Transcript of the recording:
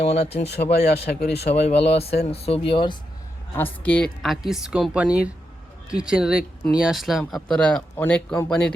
কেমন আছেন সবাই? আশা করি সবাই ভালো আছেন। সো ভিউয়ার্স, আজকে আকিজ কোম্পানির কিচেন রেক নিয়ে আসলাম। আপনারা অনেক কোম্পানির।